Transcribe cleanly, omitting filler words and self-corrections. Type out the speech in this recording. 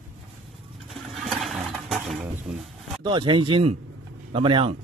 啊，多少钱一斤，老板娘？